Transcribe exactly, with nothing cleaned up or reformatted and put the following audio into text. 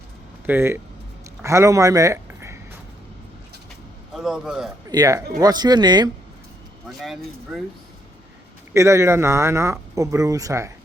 تے hello my mate. Hello, brother. Yeah, what's your name? My name is Bruce. ایہدا جیہڑا ناں ہے نا، اوہ بروس ہے۔